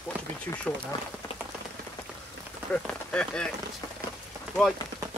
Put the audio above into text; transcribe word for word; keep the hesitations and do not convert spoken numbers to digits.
Watch it be too short now. Perfect. Right.